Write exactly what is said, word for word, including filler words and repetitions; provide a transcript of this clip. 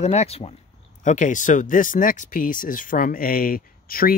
The next one. Okay, so this next piece is from a tree.